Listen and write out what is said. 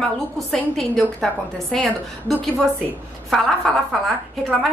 Maluco sem entender o que tá acontecendo, do que você falar, falar, falar, reclamar.